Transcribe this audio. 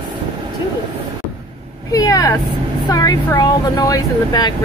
Tooth. P.S. Sorry for all the noise in the background.